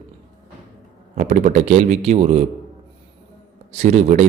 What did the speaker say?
அப்படிப்பட்ட கேள்விக்கு ஒரு சிறு விடை.